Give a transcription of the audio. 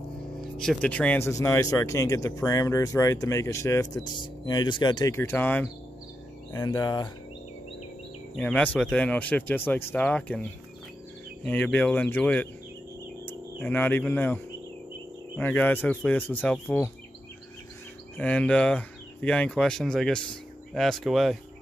Shift the trans is nice, or I can't get the parameters right to make a shift. It's, you know, you just gotta take your time and you know, mess with it, and it'll shift just like stock, and you know, you'll be able to enjoy it and not even know. All right, guys, hopefully this was helpful. And if you got any questions, I guess ask away.